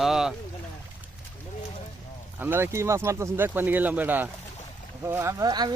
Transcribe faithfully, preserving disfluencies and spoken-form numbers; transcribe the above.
আপনারা কি মাছ মারতেছেন দেখ পানি গেলাম বেটা। আমি।